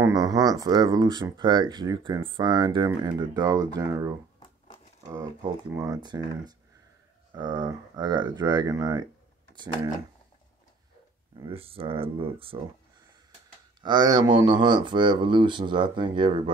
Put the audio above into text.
On the hunt for evolution packs, you can find them in the Dollar General Pokemon tins. I got the Dragonite tin. And this is how it looks. So I am on the hunt for evolutions. I think everybody.